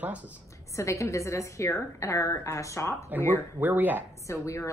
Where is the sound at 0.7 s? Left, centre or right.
Left.